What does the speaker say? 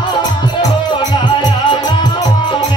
हो नया।